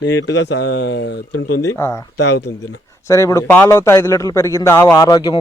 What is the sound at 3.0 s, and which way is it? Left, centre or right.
Speech, centre.